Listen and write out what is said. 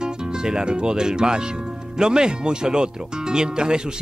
Se largó del valle. Lo mismo hizo el otro, mientras de sus